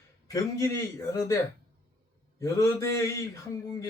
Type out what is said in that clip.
병진이 여러 대의 항공기.